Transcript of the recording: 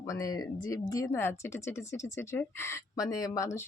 মানে জিভ দিয়ে না চেটে চেটে চেটে চেটে মানে মানুষ।